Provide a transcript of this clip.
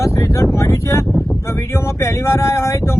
Result મળ્યું છે. તો વિડીયોમાં પહેલી વાર આવ્યો હોય તો.